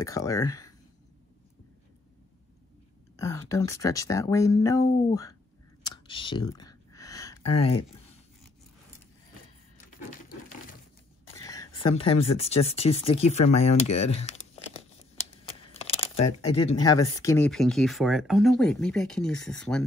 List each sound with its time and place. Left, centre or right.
0.0 s speech: centre
3.2 s speech: centre
5.9 s a sound: centre
7.4 s speech: left
11.3 s speech: centre
15.4 s crumpling: centre
16.5 s speech: centre